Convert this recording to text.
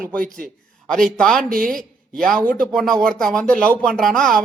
போயிடுச்சு. அதை தாண்டி என் வீட்டு பொண்ணை ஒருத்தன் வந்து லவ் பண்றானா.